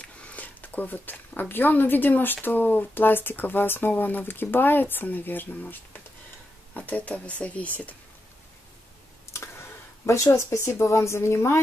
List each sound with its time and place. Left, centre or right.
0.0 s speech: left
9.3 s a sound: left
10.2 s speech: left